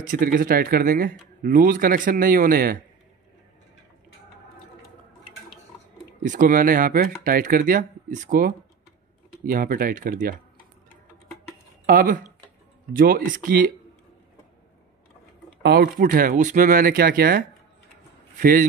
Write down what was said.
अच्छी तरीके से टाइट कर देंगे, लूज़ कनेक्शन नहीं होने हैं। इसको मैंने यहाँ पे टाइट कर दिया, इसको यहाँ पे टाइट कर दिया। अब जो इसकी आउटपुट है उसमें मैंने क्या किया है, फेज।